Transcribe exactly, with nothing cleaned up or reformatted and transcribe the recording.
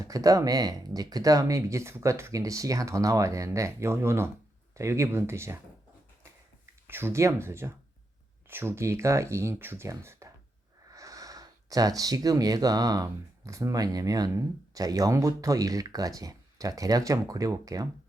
그 다음에 이제 그 다음에 미지수가 두 개인데 식이 하나 더 나와야 되는데 요, 요 놈. 자, 여기 무슨 뜻이야? 주기함수죠. 주기가 이인 주기함수다. 자, 지금 얘가 무슨 말이냐면, 자, 영부터 일까지. 자, 대략 좀 그려볼게요.